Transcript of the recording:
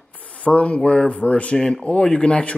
firmware version, or you can actually